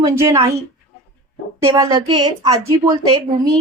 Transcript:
म्हणजे नाही. तेव्हा लगेच आजी बोलते, भूमी.